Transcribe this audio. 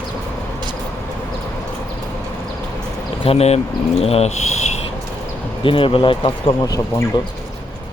এখানে দিনের বেলায় কাজকর্ম সব বন্ধ।